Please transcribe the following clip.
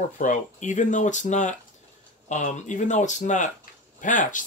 Pro, even though it's not patched.